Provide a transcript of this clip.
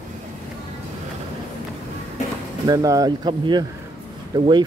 And then you come here, the way.